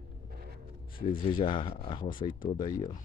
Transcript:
Vocês vejam a roça aí toda aí, ó.